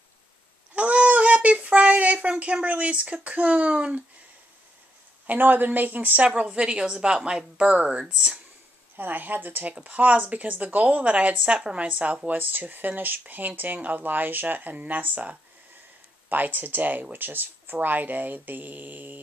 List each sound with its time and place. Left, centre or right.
0.7 s a sound: right
2.1 s a woman's voice: right
5.2 s a woman's voice: right; by 8.4 s centre
8.9 s speech: right